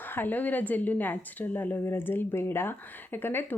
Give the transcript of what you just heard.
Aloe vera gel, natural aloe vera gel ಬೇಡ, ಯಾಕಂದರೆ.